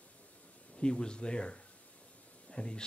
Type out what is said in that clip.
He was there, and he